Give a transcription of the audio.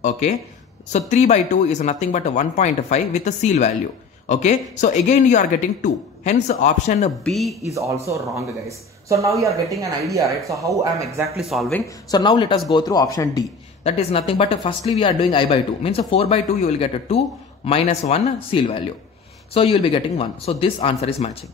Okay, so 3 by 2 is nothing but a 1.5 with a seal value. Okay, so again you are getting 2. Hence option B is also wrong, guys. So now you are getting an idea, right? So how I am exactly solving. So now let us go through option D. That is nothing but firstly we are doing I by 2, means 4 by 2 you will get a 2 minus 1 seal value. So you will be getting 1. So this answer is matching.